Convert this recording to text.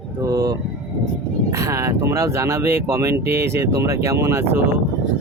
তো হ্যাঁ, তোমরাও জানাবে কমেন্টে যে তোমরা কেমন আছো।